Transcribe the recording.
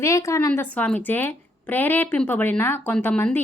వివేకానంద స్వామిచే ప్రేరేపింపబడిన కొంతమంది.